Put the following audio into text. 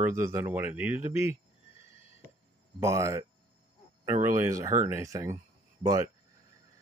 Further than what it needed to be, but it really isn't hurting anything. But